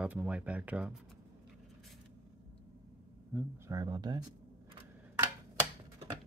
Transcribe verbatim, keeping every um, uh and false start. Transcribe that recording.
And the white backdrop. Oh, sorry about that.